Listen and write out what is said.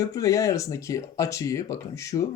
Köprü ve yay arasındaki açıyı bakın şu.